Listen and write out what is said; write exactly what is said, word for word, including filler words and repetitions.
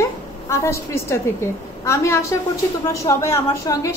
আঠাশ পৃষ্ঠা থেকে। আমি আশা করছি তোমরা সবাই আমার সঙ্গে।